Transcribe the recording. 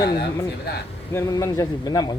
เสียเวลา เงินมันจะสิไปนำ